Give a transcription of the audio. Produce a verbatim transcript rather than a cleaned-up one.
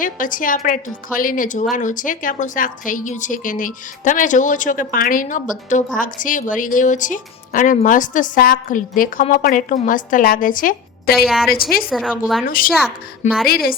પછી આપણે ખોલીને જોવાનું છે કે આપણું શાક થઈ ગયું છે કે નહીં. તમે જુઓ છો કે પાણીનો બધો ભાગ છે એ ભરી ગયો છે અને મસ્ત શાક દેખાવમાં પણ એટલું મસ્ત લાગે છે. તૈયાર છે સરગવાનું શાક. મારી.